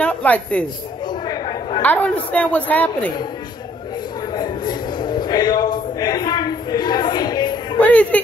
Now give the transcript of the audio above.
Up like this? I don't understand what's happening. What is he?